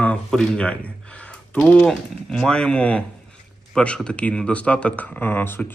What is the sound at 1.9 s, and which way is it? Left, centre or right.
Speech, centre.